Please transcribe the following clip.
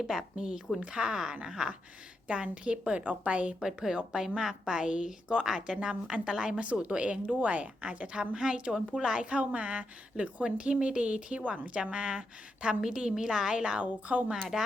แบบมีคุณค่านะคะ การที่เปิดออกไปเปิดเผยออกไปมากไป ก็อาจจะนำอันตรายมาสู่ตัวเองด้วย อาจจะทำให้โจรผู้ร้ายเข้ามา หรือคนที่ไม่ดีที่หวังจะมาทำไม่ดีไม่ร้ายเราเข้ามาได้